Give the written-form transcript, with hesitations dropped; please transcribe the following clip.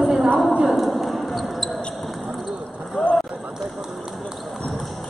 나홍준.